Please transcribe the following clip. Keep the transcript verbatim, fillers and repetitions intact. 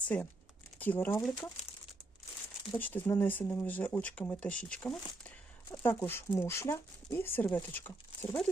Це тіло равлика, бачите, з нанесеними вже очками та щічками, також мушля і серветочка. Серветочка.